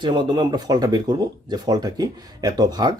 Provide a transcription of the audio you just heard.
মাধ্যমে আমরা ফলটা বের করব যে ফলটা কি, এত ভাগ।